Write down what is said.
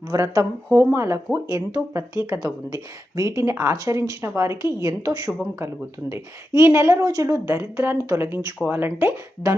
వ్రతం, హోమాలకు ఎంతో ప్రత్యేకత ఉంది. వీటిని ఆచరించిన వారికి ఎంతో శుభం కలుగుతుంది. ఈ నెల రోజులు దరిద్రాన్ని తొలగించుకోవాలంటే.